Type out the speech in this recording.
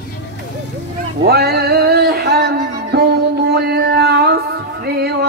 والحب ذو العصف.